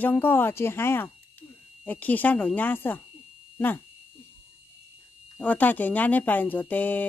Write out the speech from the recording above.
Trong có chị hai à khi sang rồi nhà sao nè ô ta chỉ nhà này phải rồi tê.